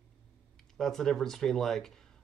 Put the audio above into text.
That's the difference between like